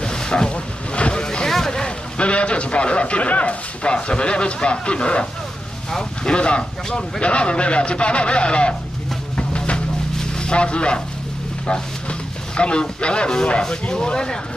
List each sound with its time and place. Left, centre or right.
0.0 s boat: centre
1.5 s speech: centre
9.4 s music: left
10.1 s a sound: centre
11.6 s speech: left